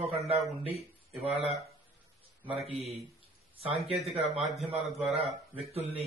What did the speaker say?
ఉండి ఇవాళ మనకి సాంకేతిక మాధ్యమాల ద్వారా వ్యక్తుల్ని.